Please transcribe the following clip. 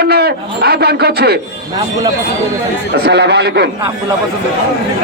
আহ্বান করছে। আসসালামু আলাইকুম।